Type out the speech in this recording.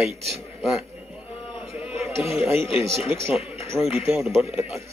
8. That, I don't know who 8 is. It looks like Brody Belden, but